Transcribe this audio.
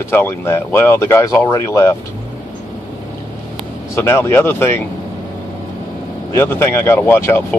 To tell him that. Well, the guy's already left. So now the other thing I got to watch out for.